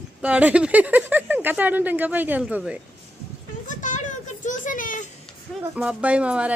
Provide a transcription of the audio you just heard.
తాడు ఇంకా తాడుంటే ఇంకా పైకి వెళ్తుంది. ఇంకో తాడు ఇక్కడ చూసానే. మా అబ్బాయి మా వారు.